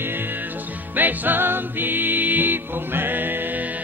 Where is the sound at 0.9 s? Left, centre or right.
Right.